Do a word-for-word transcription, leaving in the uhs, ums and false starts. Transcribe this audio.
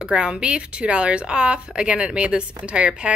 Ground beef, two dollars off. Again, it made this entire pack.